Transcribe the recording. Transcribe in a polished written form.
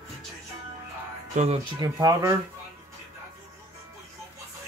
Throw some chicken powder.